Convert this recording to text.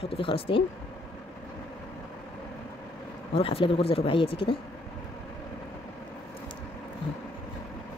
أحط فيه خرزتين وأروح قافلاه بالغرزه الرباعية دي كده اهو.